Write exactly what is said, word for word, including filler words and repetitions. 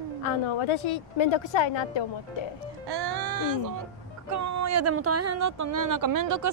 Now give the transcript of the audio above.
あの私めんどくさいなって思って。えー、そっか。いや、でも大変だったね。なんか面倒く。